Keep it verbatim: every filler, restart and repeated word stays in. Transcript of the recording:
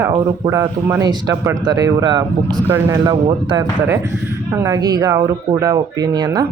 ಅವರು ಕೂಡ ತುಂಬಾ ಇಷ್ಟಪಡ್ತಾರೆ, ಇವರ ಬುಕ್ಸ್ಗಳನ್ನೆಲ್ಲ ಓದ್ತಾ ಇರ್ತಾರೆ. ಹಾಗಾಗಿ ಈಗ ಅವರು ಕೂಡ ಒಪಿನಿಯನ್ನ.